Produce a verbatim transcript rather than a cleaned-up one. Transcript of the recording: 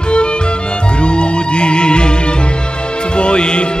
Na grudi tvojih.